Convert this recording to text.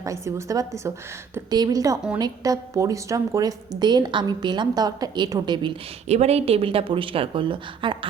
পাইছি, বুঝতে পারতেছো? তো টেবিলটা অনেকটা পরিশ্রম করে দেন আমি পেলাম, তাও একটা এঁঠো টেবিল। এবার এই টেবিলটা পরিষ্কার করলো। আর।